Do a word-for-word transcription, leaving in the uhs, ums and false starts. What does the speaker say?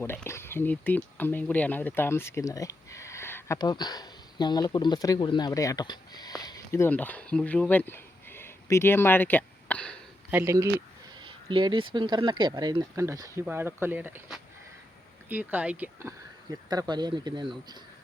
കൂടെ അനിയത്തിയും അമ്മയും കൂടിയാണ് അവർ താമസിക്കുന്നത്. അപ്പം ഞങ്ങൾ കുടുംബശ്രീ കൂടുന്ന അവിടെയാട്ടോ. ഇത് കണ്ടോ, മുഴുവൻ പിരിയൻ വാഴയ്ക്ക, അല്ലെങ്കിൽ ലേഡീസ് ഫിംഗർ എന്നൊക്കെയാണ് പറയുന്നത്. കണ്ടോ, ഈ വാഴക്കൊലയുടെ ഈ കായ്ക്ക് എത്ര കൊലയാണ് നിൽക്കുന്നതെന്ന് നോക്കി.